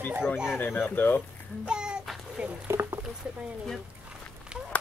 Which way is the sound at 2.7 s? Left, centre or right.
Right.